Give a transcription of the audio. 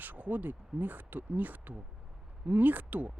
Ходить ніхто. Ніхто. Ніхто.